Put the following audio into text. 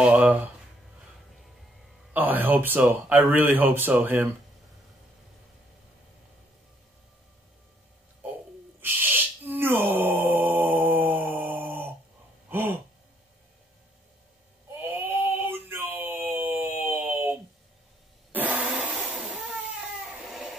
Oh, I hope so. I really hope so, him. Oh, no. Oh, no.